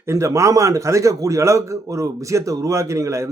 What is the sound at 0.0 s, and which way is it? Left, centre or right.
Speech, right.